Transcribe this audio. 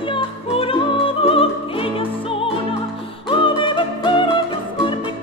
Y ha jurado que ella sola ha de vencer al dios muerte.